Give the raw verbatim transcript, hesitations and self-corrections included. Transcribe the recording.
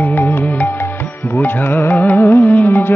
বোঝাই।